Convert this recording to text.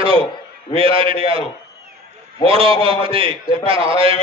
వీరారెడ్డి గారు. మూడవ బహుమతి చెప్పాను 60,000.